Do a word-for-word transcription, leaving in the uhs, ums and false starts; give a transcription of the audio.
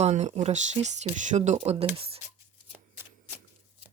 Плани у рашистів щодо Одеси.